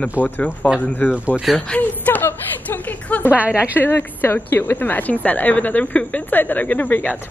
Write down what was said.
The pool too? Falls into the pool too? Honey, stop. Don't get close. Wow, it actually looks so cute with the matching set. I have another poop inside that I'm going to bring out.